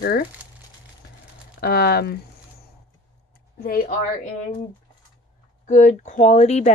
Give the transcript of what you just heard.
They are in good quality